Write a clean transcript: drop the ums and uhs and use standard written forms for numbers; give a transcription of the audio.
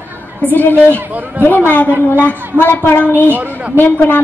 हजुरहरूले धेरै माया गर्नुहोला। मलाई पढाउने मेमको नाम।